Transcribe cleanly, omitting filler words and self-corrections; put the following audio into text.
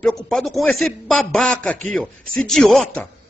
Preocupado com esse babaca aqui, ó. Esse idiota.